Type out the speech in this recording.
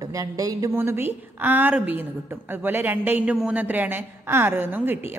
2 into 3 B 6 B എന്ന് കിട്ടും. അതുപോലെ 2 ഇൻറ്റു 3 എത്രയാണ്? 6 എന്നും കിട്ടി.